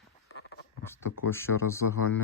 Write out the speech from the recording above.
Ось також ще раз загальний.